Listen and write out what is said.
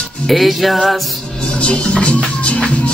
Ellas.